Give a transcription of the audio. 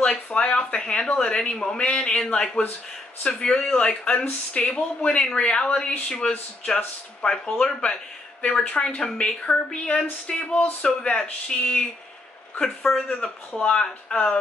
Like fly off the handle at any moment and like was severely like unstable, when in reality she was just bipolar, but they were trying to make her be unstable so that she could further the plot of.